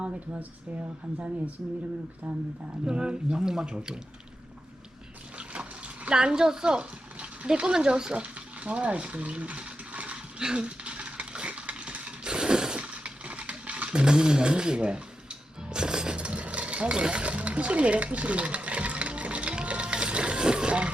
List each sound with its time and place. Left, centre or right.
2.3 s speech: right
2.8 s speech: right
6.1 s speech: right
8.2 s stir: right
10.4 s dog: right
12.8 s a sound: right